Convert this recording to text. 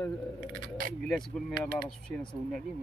الكلاس يقول لهم يلاه راه مشينا سولنا عليهم.